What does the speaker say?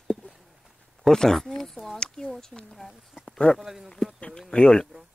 Вкусно? Вкусные, сладкие, очень нравятся. Половину в рот, половину Юль.